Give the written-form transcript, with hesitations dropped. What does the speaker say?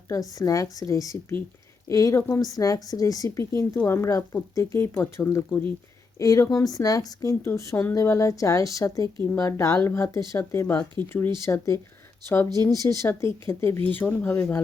একটা snacks recipe. এই রকম স্ন্যাক্স রেসিপি কিন্তু আমরা প্রত্যেকেই পছন্দ করি। এই রকম স্ন্যাক্স কিন্তু সন্ধেবেলা চায়ের সাথে কিংবা ডাল ভাতের সাথে বা খিচুড়ির সাথে, সব জিনিসের সাথেই খেতে ভীষণভাবে ভালো।